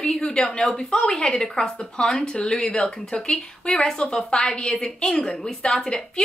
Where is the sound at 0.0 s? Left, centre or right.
Centre.